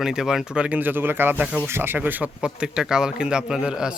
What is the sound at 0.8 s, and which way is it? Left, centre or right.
A man's voice, right.